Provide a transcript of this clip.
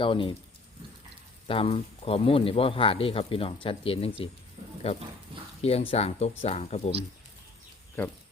ก่านี่ ตามข้อมูลนี่บ่พลาดเด้ครับพี่น้องชัดเจนจังซี่ครับเพียงสร้างตกสร้างครับผม ครับ